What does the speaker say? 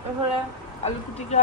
এইফালে আলু পিটিকা।